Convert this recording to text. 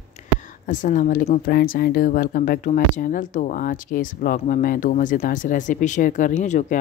अस्सलाम वालेकुम friends and welcome back to my channel. तो आज के इस व्लॉग में मैं दो मज़ेदार से रेसिपी शेयर कर रही हूँ जो कि।